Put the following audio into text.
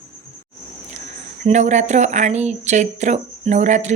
नवरात्र आणि चैत्र नवरात्री.